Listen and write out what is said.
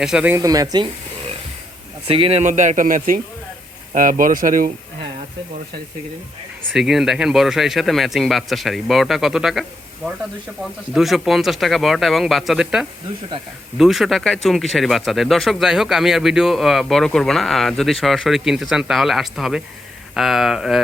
এর সাথে কিন্তু ম্যাচিং সিগ্রিনের মধ্যে একটা ম্যাচিং বড় শাড়িও। হ্যাঁ আছে, বড় sari sea green. Sea green দেখেন, বড় শাড়ির সাথে ম্যাচিং বাচ্চা শাড়ি। বড়টা কত টাকা? বড়টা 250। 250 টাকা বড়টা, এবং বাচ্চাদেরটা 200 টাকা। 200 টাকায় চুমকি শাড়ি বাচ্চাদের। দর্শক যাই হোক, আমি আর ভিডিও বড় করব না। যদি সরাসরি কিনতে চান তাহলে আসতে হবে।